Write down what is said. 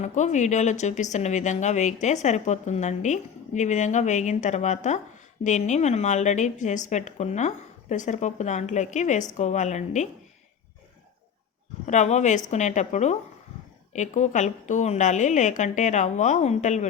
మనకు వీడియోలో చూపిస్తున్న విధంగా వేగితే సరిపోతుందండి. ఈ విధంగా వేగిన తర్వాత దీన్ని మనం ఆల్రెడీ చేసి పెట్టుకున్న పెసరపప్పు దాంట్లోకి వేసుకోవాలండి. రవ్వ వేసుకునేటప్పుడు ఎక్కువ కలుపుతూ ఉండాలి, లేకంటే రవ్వ ఉంటలు.